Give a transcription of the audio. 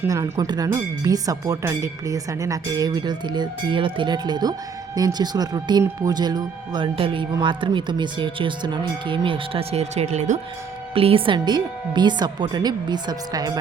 నేను అనుకుంటున్నాను. Be support అండి, ప్లీజ్ అండి. నాకు ఏ వీడియోలు తీయాలో తెలియట్లేదు. నేను చేసుకున్న రొటీన్ పూజలు, వంటలు ఇవి మాత్రం మీతో మీరు షేర్ చేస్తున్నాను. ఇంకేమీ ఎక్స్ట్రా షేర్ చేయట్లేదు. ప్లీజ్ అండి, బీ సపోర్ట్ అండి, బీ సబ్స్క్రైబ్.